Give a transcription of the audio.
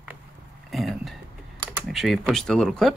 And make sure you push the little clip.